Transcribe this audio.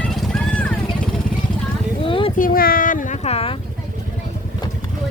ทีมงานนะคะ